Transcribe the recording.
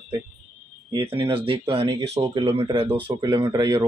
ये इतनी नज़दीक तो है नहीं कि 100 किलोमीटर है, 200 किलोमीटर है, ये।